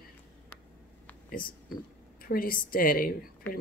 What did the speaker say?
It's pretty steady, pretty